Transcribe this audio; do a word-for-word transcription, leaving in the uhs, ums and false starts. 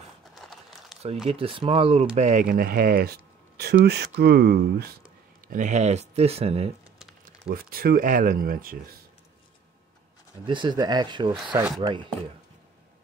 So you get this small little bag, and it has two screws, and it has this in it with two Allen wrenches. And this is the actual sight right here.